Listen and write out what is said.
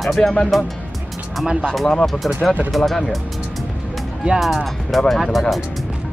Tapi aman toh? Aman, Pak. Selama bekerja ada kecelakaan nggak? Ya. Berapa yang kecelakaan?